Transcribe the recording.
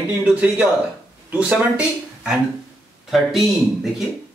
90 into 3 क्या होता है 270 एंड 13, देखिए।